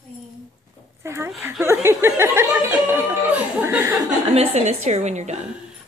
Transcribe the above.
Say hi, Kathleen. I'm going to send this to her when you're done.